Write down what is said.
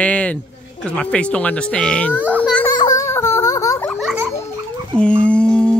Because my face don't understand. Ooh.